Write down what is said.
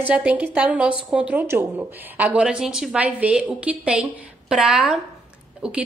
Já tem que estar no nosso Control Journal. Agora a gente vai ver o que tem